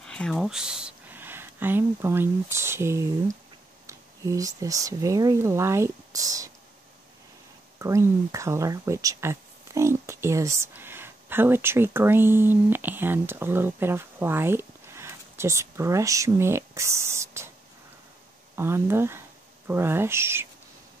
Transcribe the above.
House. I'm going to use this very light green color, which I think is poetry green and a little bit of white, just brush mixed on the brush.